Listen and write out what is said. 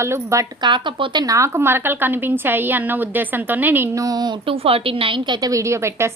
But కాకపోతే నాకు మరకలు కనిపించాయి అన్న ఉద్దేశంతోనే నేను 249కి అయితే వీడియో పెట్టేస్తాను.